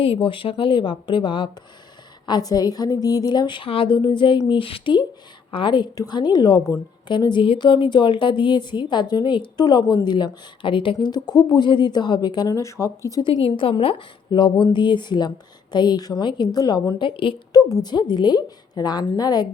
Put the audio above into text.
এই বর্ষাকালে, বাপরে বাপ। আচ্ছা, এখানে দিয়ে দিলাম স্বাদ অনুযায়ী মিষ্টি আর একটুখানি লবণ। কেন যেহেতু আমি জলটা দিয়েছি তার জন্য একটু লবণ দিলাম। আর এটা কিন্তু খুব বুঝে দিতে হবে, কেননা সব কিছুতে কিন্তু আমরা লবণ দিয়েছিলাম, তাই এই সময় কিন্তু লবণটা একটু বুঝে দিলেই রান্নার।